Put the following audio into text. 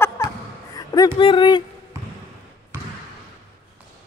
Referee.